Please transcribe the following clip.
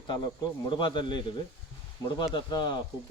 ತಾಲೂಕು ಮುಡಬಾದಲ್ಲಿ ಇದ್ದೀವಿ. ಮುಡಬಾದ ಹತ್ರ.